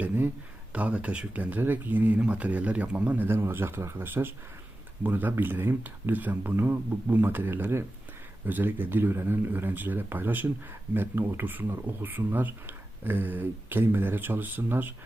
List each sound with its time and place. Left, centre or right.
0.7 s speech: centre
3.2 s speech: right